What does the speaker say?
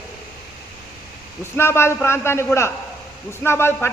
హుస్నాబాద్ ప్రాంతాన్ని కూడా, హుస్నాబాద్.